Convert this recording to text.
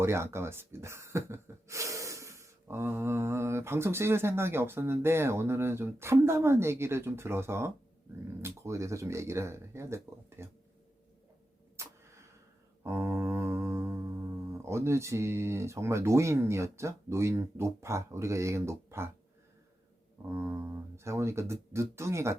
머리 안 감았습니다. 방송 찍을 생각이 없었는데 오늘은 좀 참담한 얘기를 좀 들어서 그거에 대해서 좀 얘기를 해야 될 것 같아요. 정말 노인이었죠? 노인, 노파. 우리가 얘기하는 노파. 제가 보니까 늦둥이.